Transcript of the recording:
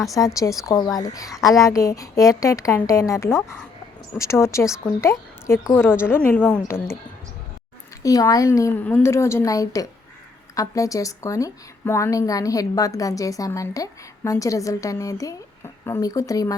Massage చేసుకోవాలి. అలాగే air tight కంటైనర్లో స్టోర్ చేసుకుంటే ఎక్కువ రోజులు నిల్వ ఉంటుంది. ఈ ఆయిల్ని ముందు రోజు నైట్ అప్లై చేసుకొని మార్నింగ్ కానీ హెడ్ బాత్ కానీ చేసామంటే మంచి రిజల్ట్ అనేది మీకు 3 మంత్స్.